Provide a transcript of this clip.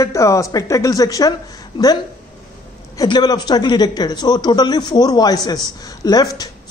Spectacle section, then head level obstacle detected. So totally 4 voices, left,